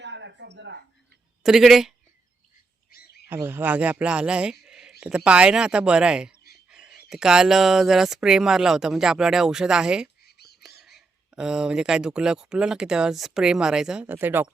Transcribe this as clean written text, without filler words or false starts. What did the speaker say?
तर इकडे हा बघा, वाघे आपला आला आहे. त्याचा पाय ना आता बरा आहे. ते काल जरा स्प्रे मारला होता, म्हणजे आपल्याकडे औषध आहे, म्हणजे काय दुखलं खुपलं ना की त्यावर स्प्रे मारायचा, तर ते डॉक्टर.